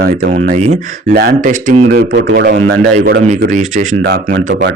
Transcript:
అయితే ఉన్నాయి. Land testing report కూడా ఉందండి. అవి కూడా మీకు రిజిస్ట్రేషన్ డాక్యుమెంట్తో పాటు.